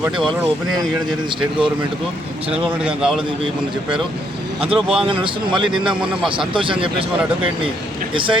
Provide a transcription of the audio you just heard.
కాబట్టి వాళ్ళు కూడా ఒపీనియన్ ఇవ్వడం జరిగింది స్టేట్ గవర్నమెంట్కు, సెంట్రల్ గవర్నమెంట్ దాన్ని రావాలని చెప్పి మొన్న చెప్పారు. అందులో భాగంగా నడుస్తుంది. మళ్ళీ నిన్న మొన్న మా సంతోష్ అని చెప్పేసి మన అడ్వకేట్ని ఎస్ఐ.